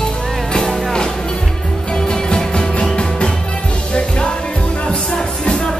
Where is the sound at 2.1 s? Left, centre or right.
Left.